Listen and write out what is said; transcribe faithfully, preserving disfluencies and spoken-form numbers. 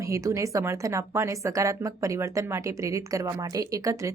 હેતુને સમર્થન આપવા અને સકારાત્મક પરિવર્તન માટે પ્રેરિત કરવા માટે એકત્રિત.